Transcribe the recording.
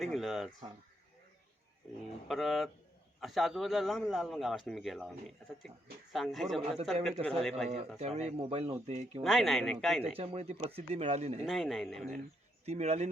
गडहिंग्लज, परत अशा आजूबाजूला लांब लांब गावासनी मी गेलो आम्ही. आता ते सांगायचं बरोबर. आता त्यावेळी म्हणजे तर झाले पाहिजे तसं आहे. त्यावेळी मोबाईल नव्हते किंवा कॅमेरा नाही, नाही, नाही, काही नाही. नव्हते, त्याच्यामुळे ती प्रसिद्धी मिळाली नाही. नाही नाही नाही आणि ती मिळाली.